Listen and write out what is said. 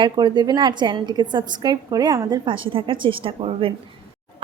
করে দেবেন আর চ্যানেলটিকে সাবস্ক্রাইব করে আমাদের পাশে থাকার চেষ্টা করবেন।